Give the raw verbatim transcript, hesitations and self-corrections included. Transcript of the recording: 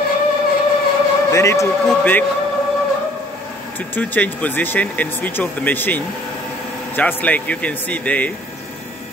Then it will pull back to two change position and switch off the machine, just like you can see there.